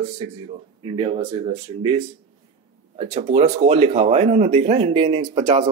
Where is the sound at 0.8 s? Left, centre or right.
Centre.